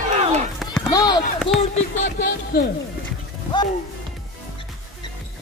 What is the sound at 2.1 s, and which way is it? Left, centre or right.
Speech, left.